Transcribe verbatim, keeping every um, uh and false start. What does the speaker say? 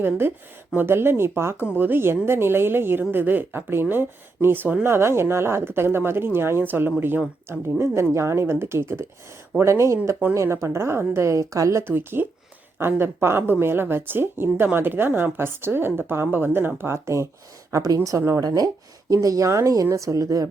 வந்து முதல்ல நீ பார்க்கும்போது எந்த நிலையில் இருந்தது அப்படின்னு நீ சொன்னாதான் என்னால் அதுக்கு தகுந்த மாதிரி நியாயம் சொல்ல முடியும் அப்படின்னு இந்த யானை வந்து கேட்குது. உடனே இந்த பொண்ணு என்ன பண்ணுறா, அந்த கல்லை தூக்கி அந்த பாம்பு மேலே வச்சு, இந்த மாதிரி தான் நான் ஃபஸ்ட்டு அந்த பாம்பை வந்து நான் பார்த்தேன் அப்படின்னு சொன்ன உடனே இந்த யானை என்ன சொல்லுது?